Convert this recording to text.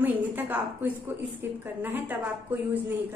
महीने तक आपको इसको स्किप करना है, तब आपको यूज नहीं करना।